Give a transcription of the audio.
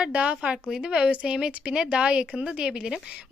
Daha farklıydı ve ÖSYM tipine daha yakındı diyebilirim.